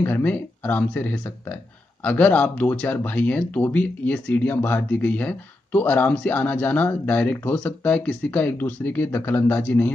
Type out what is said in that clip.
घर में आराम से रह सकता है। अगर आप 2-4 भाई हैं तो भी ये सीढ़ियाँ बाहर दी गई है, तो आराम से आना जाना डायरेक्ट हो सकता है, किसी का एक दूसरे के दखल अंदाजी नहीं।